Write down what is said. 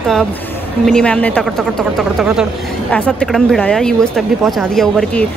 तब mini ma'am ने तकड़ तकड़ तकड़ तकड़ तकड़ तकड़ ऐसा तिकड़म भिड़ाया, यूएस तक भी पहुंचा दिया उबर की।